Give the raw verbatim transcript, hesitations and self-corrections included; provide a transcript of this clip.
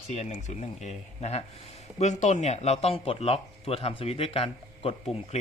ซี เอ็น หนึ่งศูนย์หนึ่ง เอ นะฮะ เบื้องต้นเนี่ยเราต้องปลดล็อกตัว Time Switch ด้วยการกดปุ่มเคลียร์